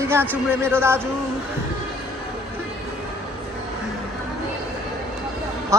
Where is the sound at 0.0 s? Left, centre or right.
Centre.